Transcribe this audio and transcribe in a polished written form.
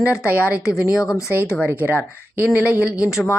தயாரித்து விநியோகம் செய்து வருகிறார். இந்நிலையில் இன்று.